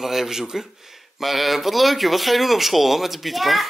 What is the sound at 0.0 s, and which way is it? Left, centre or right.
Speech, centre.